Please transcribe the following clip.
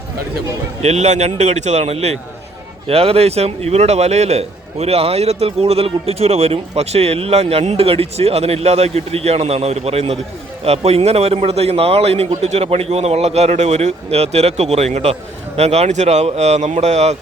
എല്ലാം ഞണ്ട് കടിച്ചതാണല്ലേ? ഏകദേശം ഇവരുടെ വലയിൽ ഒരു 1000-ൽ കൂടുതൽ കുട്ടിച്ചൂര വരും. പക്ഷേ എല്ലാം ഞണ്ട് കടിച്ച് അതിനില്ലാതാക്കി ഇട്ടിരിക്കുകയാണെന്നാണ് അവർ പറയുന്നത്. അപ്പോൾ ഇങ്ങനെ വരുമ്പോഴത്തേക്ക് നാളെ ഇനിയും കുട്ടിച്ചൂര പണിക്ക് പോകുന്ന വള്ളക്കാരുടെ ഒരു തിരക്ക് കുറയും കേട്ടോ. ഞാൻ കാണിച്ചു തരാം. നമ്മുടെ ആ